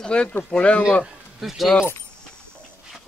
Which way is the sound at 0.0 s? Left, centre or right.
Centre.